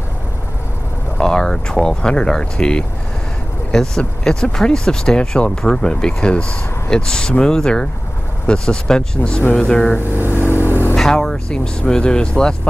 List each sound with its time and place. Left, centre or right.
1.1 s speech: centre
10.0 s vehicle: right
10.3 s vehicle: left
11.0 s speech: centre